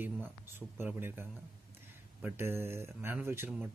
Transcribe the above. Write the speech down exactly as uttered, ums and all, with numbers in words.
சூப்பராக பண்ணியிருக்காங்க. பட்டு மேனுஃபேக்சர் மட்டும்.